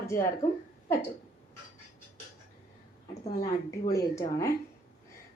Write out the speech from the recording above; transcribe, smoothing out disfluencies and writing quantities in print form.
ലാർജുകാർക്കും പറ്റും. അടുത്ത നല്ല അടിപൊളി ഐറ്റമാണേ.